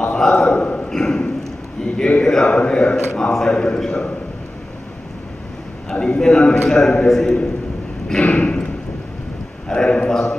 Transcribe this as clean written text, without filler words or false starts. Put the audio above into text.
మా ఫాదర్ ఈ గేట్ దగ్గర అప్పటికే మా సైకిల్ రిక్షా అది దిగితే నన్ను రిక్షా దింపేసి, అరే నువ్వు ఫస్ట్.